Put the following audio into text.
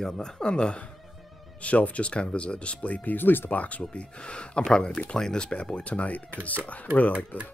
On the shelf, just kind of as a display piece. At least the box will be. I'm probably going to be playing this bad boy tonight because I really like the